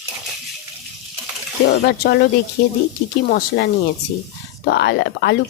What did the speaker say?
তো এবার চলো দেখিয়ে দিই কী কী মশলা নিয়েছি। তো আলু।